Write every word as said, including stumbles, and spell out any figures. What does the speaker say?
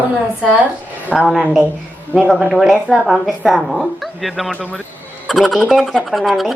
అవునా సార్? అవునండి, మీకు ఒక టూ డేస్లో పంపిస్తాము. చేద్దామంటావు మరి? మీ డీటెయిల్స్ చెప్పండి అండి.